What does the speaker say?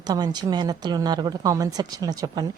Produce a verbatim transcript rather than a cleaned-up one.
మంచి మేనత్తలు ఉన్నారు కూడా కామెంట్ సెక్షన్లో చెప్పండి.